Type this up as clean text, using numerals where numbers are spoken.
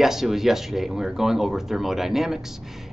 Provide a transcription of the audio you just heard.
Yes, it was yesterday, and we were going over thermodynamics.